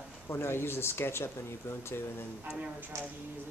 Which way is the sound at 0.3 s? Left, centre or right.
Left.